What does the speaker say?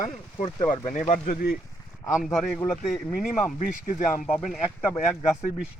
করতে পারবেন। এবার যদি আম ধরে এগুলোতে মিনিমাম 20 কেজি আম পাবেন, এক গাছে 20।